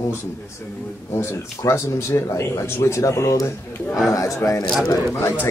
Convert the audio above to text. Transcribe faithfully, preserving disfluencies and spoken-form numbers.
On some, on some crushing them shit, like, like switch it up a little bit. I don't know how to explain that shit. Like, like take.